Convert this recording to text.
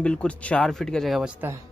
बिल्कुल 4 फीट का जगह बचता है।